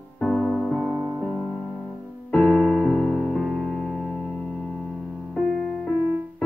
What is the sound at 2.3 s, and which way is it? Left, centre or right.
Music, centre.